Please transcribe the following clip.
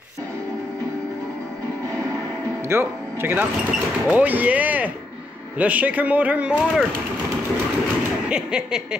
Go! Check it out. Oh yeah! Le shaker motor motor!